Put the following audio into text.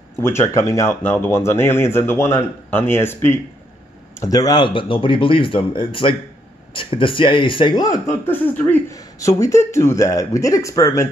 which are coming out now, the ones on aliens and the one on ESP, they're out, but nobody believes them. It's like the CIA is saying, look, this is the reason. So we did do that. We did experiment.